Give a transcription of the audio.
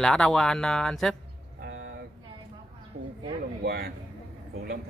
Là ở đâu anh sếp? Khu phố Long Hòa, phường Long.